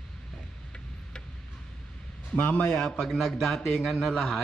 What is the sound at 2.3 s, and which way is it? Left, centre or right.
Speech, left.